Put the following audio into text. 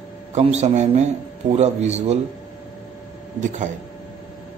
कम समय में पूरा विजुअल दिखाए।